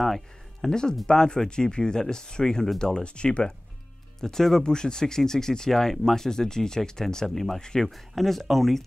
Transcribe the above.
And this is bad for a GPU that is $300 cheaper. The turbo boosted 1660 Ti matches the GTX 1070 Max-Q and is only